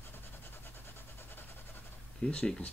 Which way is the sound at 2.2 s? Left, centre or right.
Left.